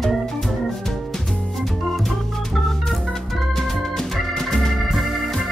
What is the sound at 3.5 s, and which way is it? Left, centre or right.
Organ, centre.